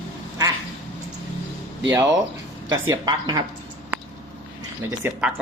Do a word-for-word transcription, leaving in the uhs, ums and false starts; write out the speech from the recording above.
อ่ะ เดี๋ยวจะเสียบปลั๊กนะครับ เดี๋ยวจะเสียบปลั๊ก